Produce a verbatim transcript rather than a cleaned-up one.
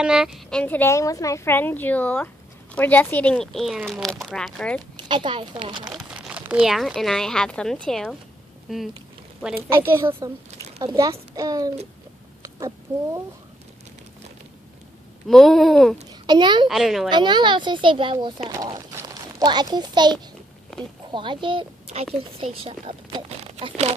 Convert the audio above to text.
Emma, and today I'm with my friend Jewel. We're just eating animal crackers. I got it for our house. Yeah, and I have some too. Mm. What is it? I get her some. Uh, that's um a bull. Moo. I know. I don't know what I'm not allowed to say bad words at all. Well, I can say be quiet. I can say shut up, but that's not.